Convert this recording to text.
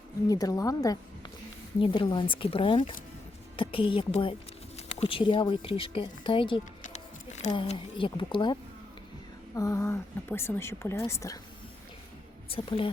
Нідерланди, нідерландський бренд, такий якби кучерявий трішки теді, як буклет. Написано, що поліестер. Це поліестер.